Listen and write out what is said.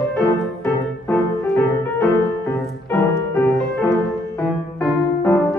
(no speech)